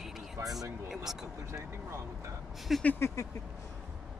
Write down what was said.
She was bilingual. Not It was cool. that there's anything wrong with that.